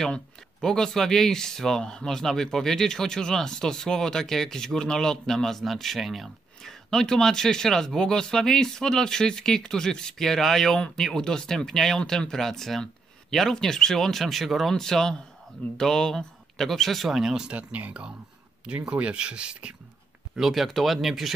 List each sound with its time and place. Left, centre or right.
0.0 s speech: centre
17.5 s speech: right
20.3 s speech: centre